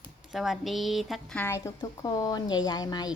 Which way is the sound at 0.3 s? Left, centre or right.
Centre.